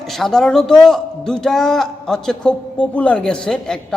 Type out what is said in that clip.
সাধারণত দুইটা হচ্ছে খুব পপুলার গ্যাসেট, একটা।